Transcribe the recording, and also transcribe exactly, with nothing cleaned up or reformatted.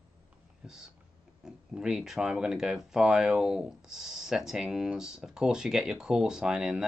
Just retry. We're gonna go File, Settings. Of course you get your call sign in there.